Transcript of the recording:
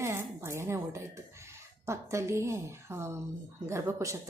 ಭಯನೇ ಹೊರ್ಟೋಯ್ತು. ಪಕ್ಕದಲ್ಲಿ ಗರ್ಭಕೋಶ.